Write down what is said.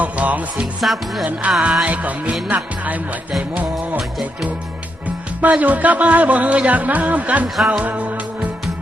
ของสิ่งทรัพย์เงินอายก็มีนัก อายบ่ใจ๋โม้ใจ๋จุ มาอยู่กับอายบ่หื้ออยากน้ำกั๋นข้าว